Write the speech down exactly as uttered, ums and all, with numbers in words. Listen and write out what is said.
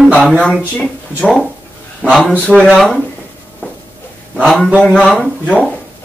남향집, 그죠? 남서향, 남동향, 그죠?